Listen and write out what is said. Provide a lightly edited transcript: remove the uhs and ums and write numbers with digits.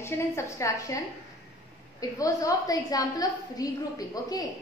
Addition and subtraction. It was of the example of regrouping, okay?